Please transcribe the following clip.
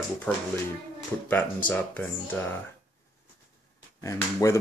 We'll probably put battens up and weather.